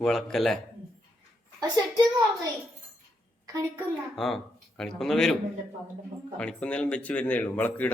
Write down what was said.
വിളക്കല്ലേ? Set പറഞ്ഞു കണിക്കുന്ന. ആ, കണിക്കുന്ന വരും, കണിക്കുന്നെല്ലാം വെച്ച് വരുന്നേ ഉള്ളൂ. വിളക്ക്.